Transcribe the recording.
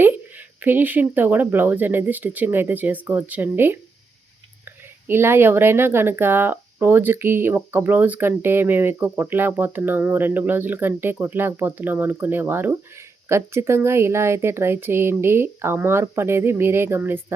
ఫినిషింగ్తో కూడా బ్లౌజ్ అనేది స్టిచ్చింగ్ అయితే చేసుకోవచ్చండి. ఇలా ఎవరైనా కనుక రోజుకి ఒక్క బ్లౌజ్ కంటే మేము ఎక్కువ కుట్టలేకపోతున్నాము, రెండు బ్లౌజుల కంటే కుట్టలేకపోతున్నాము అనుకునేవారు ఖచ్చితంగా ఇలా అయితే ట్రై చేయండి. ఆ మార్పు అనేది మీరే గమనిస్తారు.